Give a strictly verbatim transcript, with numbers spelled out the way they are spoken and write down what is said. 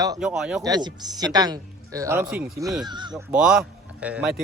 ยกอ่อนยกคู่ จะสิสิตั้งเออ หมอลำสิ่งสิมียกบ่ เออ หมายถึง